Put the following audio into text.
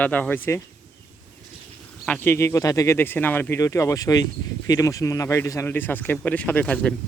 দেওয়া হয়েছে। আর কে কে কোথায় থেকে দেখছেন আমার ভিডিওটি অবশ্যই ফির মোশন মুন্না ভাই চ্যানেলটি সাবস্ক্রাইব করে সাথে থাকবেন।